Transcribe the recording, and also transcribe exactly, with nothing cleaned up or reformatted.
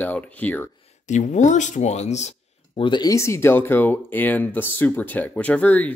Out here. The worst ones were the A C Delco and the Supertech, which are very